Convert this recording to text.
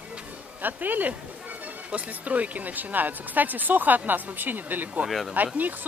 Отели после стройки начинаются. Кстати, Сохо от нас вообще недалеко. Рядом, от них.